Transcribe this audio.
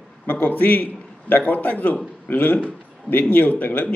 Mà cuộc thi đã có tác dụng lớn đến nhiều tầng lớp.